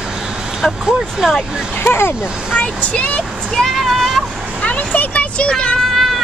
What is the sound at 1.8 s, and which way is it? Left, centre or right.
Speech, left.